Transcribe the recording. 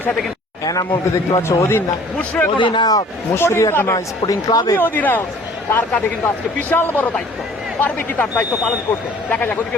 সাথে কিন্তু এনামুলকে দেখতে পাচ্ছ, অধিনায়ক মুশুরিয়াকোনা স্পোর্টিং ক্লাবের অধিনায়ক, তার কাঁধে কিন্তু আজকে বিশাল বড় দায়িত্ব। পারবে কি তার দায়িত্ব পালন করতে? দেখা যাক। ওদিকে।